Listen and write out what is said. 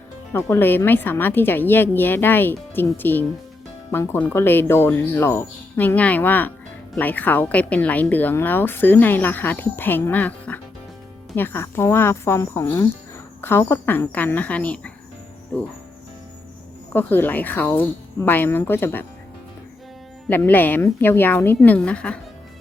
เราก็เลยไม่สามารถที่จะแยกแยะได้จริงๆ บางคนก็เลยโดนหลอกง่ายๆว่าไหลขาวกลายเป็นไหลเหลืองแล้วซื้อในราคาที่แพงมากค่ะ เนี่ยค่ะ เพราะว่าฟอร์มของเขาก็ต่างกันนะคะเนี่ย ดู ก็คือไหลขาวใบมันก็จะแบบ แหลมๆ ยาวๆนิดนึงนะคะ